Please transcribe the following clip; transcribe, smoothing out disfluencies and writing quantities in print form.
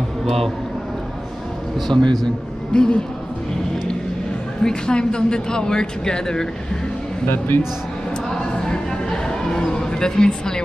Wow, it's amazing. Baby, we climbed on the tower together. That means? Ooh, that means only